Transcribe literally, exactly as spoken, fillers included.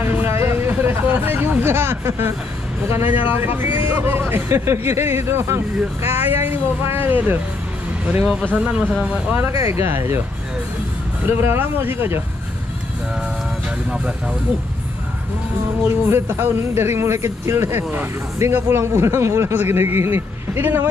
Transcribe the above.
Enggak, ya, restorannya juga. Bukan hanya lapak ini. Kira ini doang. Kaya ini bapaknya gitu. Udah mau pesanan masakan. Oh, anaknya Ega, Jo. Udah berapa lama sih kok, Jo? Udah, udah lima belas tahun. Uh, oh, mau lima belas tahun dari mulai kecil deh. Dia nggak pulang-pulang, pulang segede gini. Ini namanya.